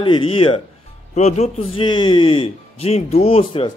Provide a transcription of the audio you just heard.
Produtos de indústrias.